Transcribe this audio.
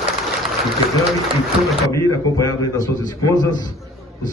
Ikegami e toda a família, acompanhado aí das suas esposas.